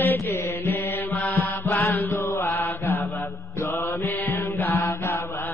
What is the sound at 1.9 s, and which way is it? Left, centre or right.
Chant, left.